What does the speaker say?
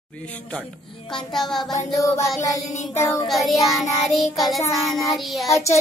Start. ಕಾಂತವ ಬಂದು ಬಾಗ್ಲಲ್ಲಿ ನಿಂತವು, ಕರಿಯ ನಾರಿ ಕಲಸ ನಾರಿ. ಅಚ್ಚ.